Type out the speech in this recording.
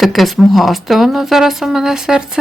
Таке смугасте воно зараз у мене серце.